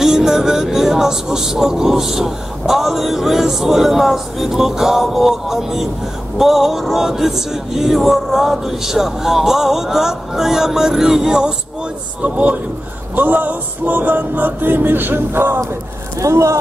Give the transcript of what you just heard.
І не веди нас у спокусу, але визволи нас від лукавого. Амінь. Богородице Діво, радуйся, благодатна Марія, Господь з тобою, благословенна ти між жінками.